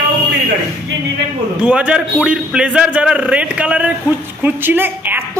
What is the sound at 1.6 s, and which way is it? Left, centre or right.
A woman's voice, centre.